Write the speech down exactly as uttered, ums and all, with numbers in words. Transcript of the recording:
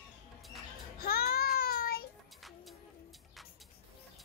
Hi.